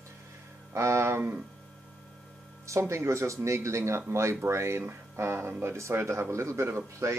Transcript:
Something was just niggling at my brain, and I decided to have a little bit of a play.